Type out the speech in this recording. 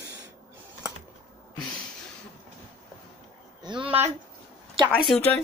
唔係介紹張。